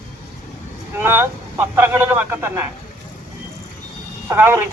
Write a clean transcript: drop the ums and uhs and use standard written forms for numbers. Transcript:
ഇന്ന് പത്രങ്ങളിലുമൊക്കെ തന്നെ സഖാവ്.